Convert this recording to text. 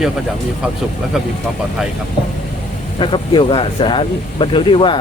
ที่ยวกันอย่างมีความสุขและก็มีความปลอดภัยครับ นะครับเกี่ยวกับสถานบันเทิงที่ว่า